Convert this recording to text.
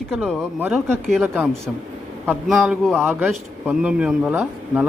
మరొక కీలక అంశం 14 ఆగస్ట్ 1940.